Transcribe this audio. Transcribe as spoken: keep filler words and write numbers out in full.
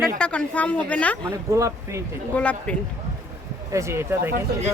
অর্ডারটা কনফার্ম হবে না। মানে গোলাপ প্রিন্ট, গোলাপ প্রিন্ট। এই যে এটা দেখেন, এটা।